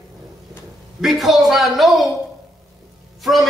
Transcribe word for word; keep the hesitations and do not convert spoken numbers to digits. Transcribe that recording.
Because I know from